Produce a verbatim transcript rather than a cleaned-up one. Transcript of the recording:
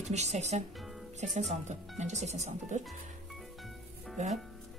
yetmiş, səksən, səksən santı. Məncə səksən santıdır. Və